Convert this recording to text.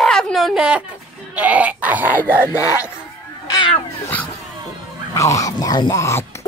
I have no neck. I have no neck. I have no neck.